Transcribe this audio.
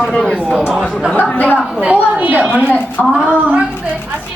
딱 내가 뽑았는데 원래 아.